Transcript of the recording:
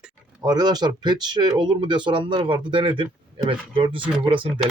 Arkadaşlar, pet şişe olur mu diye soranlar vardı, denedim. Evet, gördüğünüz gibi burasını